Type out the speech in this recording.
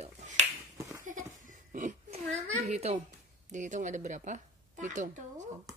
Mama. Dihitung. Dihitung ada berapa? Hitung. Satu.